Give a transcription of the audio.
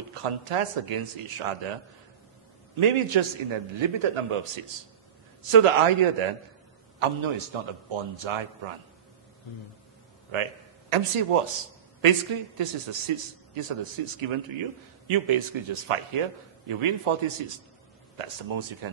Contest against each other, maybe just in a limited number of seats. So the idea that UMNO is not a bonsai plant, right? MC was. Basically, this is the seats, these are the seats given to you. You basically just fight here. You win 40 seats, that's the most you can.